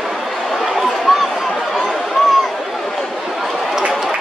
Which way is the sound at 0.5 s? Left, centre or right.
Centre.